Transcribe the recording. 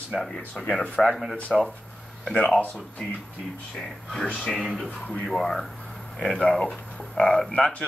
Navigate. So again, a fragmented self, and then also deep, deep shame. You're ashamed of who you are. And not just